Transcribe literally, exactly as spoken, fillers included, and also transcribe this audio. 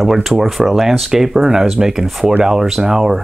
I went to work for a landscaper and I was making four dollars an hour.